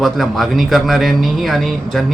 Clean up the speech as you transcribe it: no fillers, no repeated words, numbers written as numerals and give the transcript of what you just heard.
मागणी करणाऱ्यांनीही आणि ज्यांनी.